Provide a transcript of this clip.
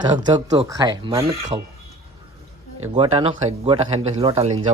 ધક ધક તો ખાય, મારે નથી ખાવું. એ ગોટા ન ખાય, ગોટા ખાઈને પછી લોટા લઈને જાવ.